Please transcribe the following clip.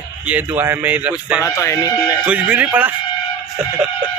ये दुआ है मेरी तरफ से। कुछ पढ़ा तो है नहीं हमने, कुछ भी नहीं पढ़ा।